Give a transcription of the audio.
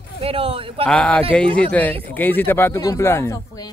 Pero cuando Ah, ¿qué hiciste? ¿Qué hiciste para tu cumpleaños?